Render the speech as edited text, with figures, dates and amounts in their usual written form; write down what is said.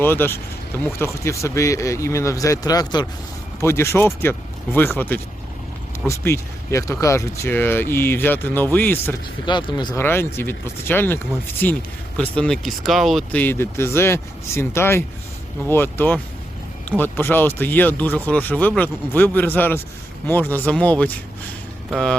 Продаж. Тому хто хотів собі именно взяти трактор по дешевке, вихватить, успіть, як то кажуть, і взяти новий з сертифікатами, з гарантії від постачальниками, офіційні представники Скаути, ДТЗ, Сінтай. Вот, то, от, пожалуйста, є дуже хороший вибір зараз, можна замовити.